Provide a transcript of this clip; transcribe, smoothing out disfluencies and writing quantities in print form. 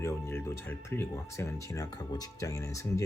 어려운 일도 잘 풀리고 학생은 진학하고 직장인은 승진.